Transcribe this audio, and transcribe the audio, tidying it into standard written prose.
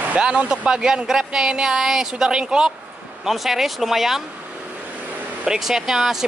Dan untuk bagian grabnya ini sudah ringklok, non series lumayan. Brake setnya masih